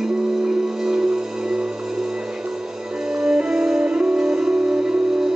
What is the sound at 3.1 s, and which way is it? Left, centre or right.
Music, centre.